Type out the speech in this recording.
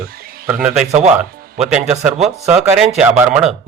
प्रज्ञाताई चव्हाण व त्यांच्या सर्व सहकाऱ्यांचे आभार मानत.